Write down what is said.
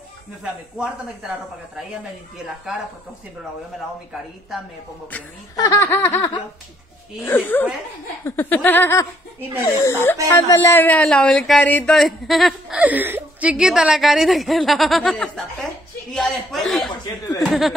Me fui a mi cuarto, me quité la ropa que traía, me limpié la cara, porque siempre lo hago yo, me lavo mi carita, me pongo cremita, me limpio. Y después fui y me destapé. Hasta le había lavado el carito. Chiquita la carita que la. Me destapé y ya después.